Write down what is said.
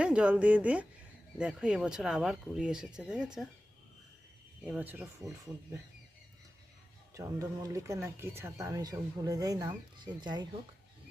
জল দিয়ে দিয়ে দেখো এবছর আবার কুড়ি এসেছে, দেখেছ? এবছরও ফুল ফুটবে। চন্দ্রমল্লিকা না কি ছাতা, আমি সব ভুলে যাই নাম, সে যাই হোক।